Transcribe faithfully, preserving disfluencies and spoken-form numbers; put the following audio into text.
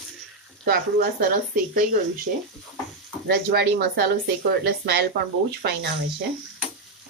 તો આપણું આ સરસ શેકાઈ ગયું છે. રજવાડી મસાલો શેકો એટલે સ્મેલ પણ બહુ જ ફાઇન આવે છે.